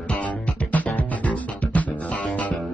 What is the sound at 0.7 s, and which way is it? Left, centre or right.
Music, left.